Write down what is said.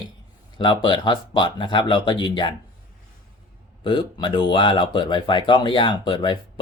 เราเปิด Hotspot นะครับ เราก็ยืนยัน ปึ๊บมาดูว่าเราเปิด Wi-Fi กล้องหรือยัง เปิด